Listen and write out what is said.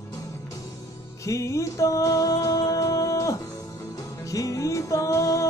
きっときっと。